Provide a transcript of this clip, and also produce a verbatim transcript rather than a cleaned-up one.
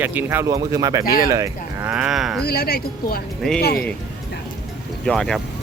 อยากกินข้าวรวมก็คือมาแบบนี้ได้เลย จ้ะ อ่า ซื้อแล้วได้ทุกตัว นี่ จ้ะ สุดยอดครับ